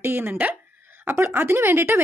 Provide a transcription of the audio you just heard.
ചെയ്യുന്നുണ്ട്. അപ്പോൾ അതിന് വേണ്ടിയിട്ട്.